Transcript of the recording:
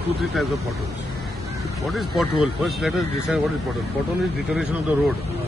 Two, three types of potholes. What is pothole? First, let us decide what is pothole. Pothole is deterioration of the road.